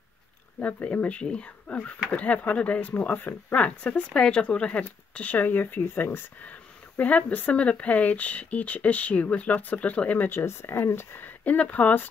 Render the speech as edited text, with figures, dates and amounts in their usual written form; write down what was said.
Love the imagery. Oh, if we could have holidays more often. Right, so this page I thought I had to show you a few things. We have a similar page each issue with lots of little images, and in the past